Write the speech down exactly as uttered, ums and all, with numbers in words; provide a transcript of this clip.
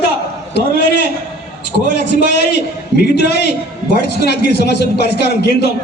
త్వరలోనే కోలక్ష్మీబాయి మిగతాయి బడుచుకుని అదిగిన సమస్య పరిష్కారం కీంతం.